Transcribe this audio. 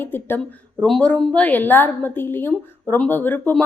திட்டம் ரொம்ப ரொம்ப எல்லார் மத்தியிலையும் ரொம்ப விருப்பமாக.